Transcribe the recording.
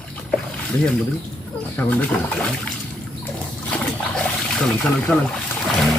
দেখি আমরা দেখি, সাবান দেখি। চলেন চলেন চলেন।